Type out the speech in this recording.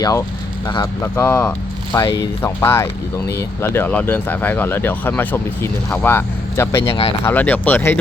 ยวนะครับ แล้วก็ไฟสองป้ายอยู่ตรงนี้ แล้วเดี๋ยวเราเดินสายไฟก่อนแล้วเดี๋ยวค่อยมาชมอีกทีนึงครับว่าจะเป็นยังไงนะครับ แล้วเดี๋ยวเปิดให้ดู